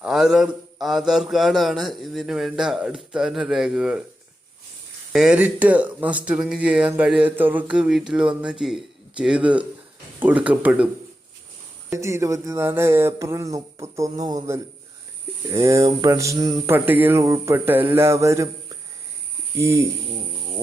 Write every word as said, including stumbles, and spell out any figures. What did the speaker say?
ആധാർ ആധാർ കാർഡാണ് ഇതിന് വേണ്ട അടിസ്ഥാന രേഖകൾ. നേരിട്ട് മസ്റ്ററിങ് ചെയ്യാൻ കഴിയാത്തവർക്ക് വീട്ടിൽ വന്ന് ചെയ്ത് കൊടുക്കപ്പെടും. രണ്ടായിരത്തി ഇരുപത്തിനാല് ഏപ്രിൽ മുപ്പത്തൊന്ന് മുതൽ പെൻഷൻ പട്ടികയിൽ ഉൾപ്പെട്ട എല്ലാവരും ഈ.